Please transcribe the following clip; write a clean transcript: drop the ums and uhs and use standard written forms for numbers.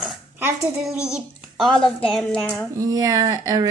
I have to delete all of them now. Yeah.